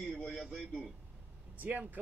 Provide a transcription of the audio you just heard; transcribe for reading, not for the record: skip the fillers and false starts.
Его я зайду. Ден.